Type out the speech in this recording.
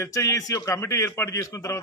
చర్చ చేసి ఒక కమిటీ ఏర్పాటు చేసుకున్న తర్వాత.